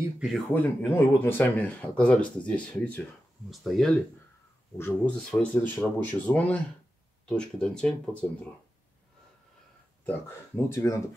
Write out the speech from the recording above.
И переходим. Ну и вот мы сами оказались-то здесь, видите, мы стояли уже возле своей следующей рабочей зоны. Точка Дантянь по центру. Так, ну тебе надо.